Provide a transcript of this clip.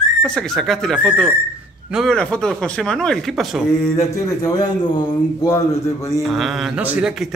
Pasa que sacaste la foto. No veo la foto de José Manuel, ¿qué pasó? La estoy restaurando, un cuadro estoy poniendo. Ah, ¿no será que